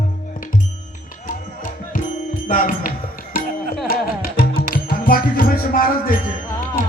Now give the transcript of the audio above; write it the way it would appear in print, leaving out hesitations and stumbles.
10 रुपये आणि बाकीचे पैसे महाराज द्यायचे.